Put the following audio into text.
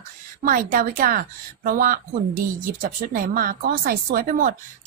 ใหม่ดาวิกา เพราะว่าหุ่นดีหยิบจับชุดไหนมาก็ใส่สวยไปหมด